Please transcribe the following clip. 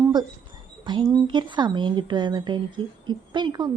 മുമ്പ് ഭയങ്കര സമയം കിട്ടുമായിരുന്നു കേട്ടോ എനിക്ക്. ഇപ്പം എനിക്കൊന്നും.